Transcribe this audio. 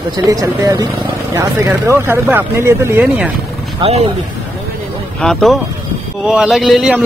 तो चलिए चलते हैं अभी यहाँ से घर पे। ओ शाहरुख भाई अपने लिए तो लिए नहीं है। हाँ जल्दी। हाँ तो वो अलग ले ली हम।